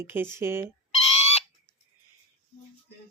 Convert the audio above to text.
রেখেছে।